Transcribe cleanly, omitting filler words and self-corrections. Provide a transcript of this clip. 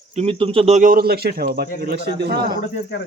तुम्ही तुमच्या दोघ्यावरच लक्ष ठेवा, बाकीकडे लक्ष देऊ नका.